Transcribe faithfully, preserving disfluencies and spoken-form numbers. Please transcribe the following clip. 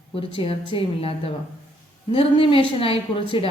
ഒരു ചേർച്ചയുമില്ലാത്തവ. നിർനിമേഷനായി കുറച്ചിട.